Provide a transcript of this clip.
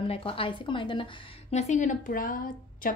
ꯂꯩꯀꯣ꯫ ꯑꯥꯏꯁꯦ ꯀꯃꯥꯏꯅ ꯇꯧꯅ ꯉꯁꯤꯒꯤ ꯑꯣꯏꯅ ꯄꯨꯔꯥ ꯆꯞ꯫